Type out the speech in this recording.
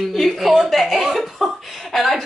You called the airport, and I